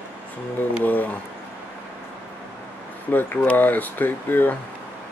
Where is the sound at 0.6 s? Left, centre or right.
Left.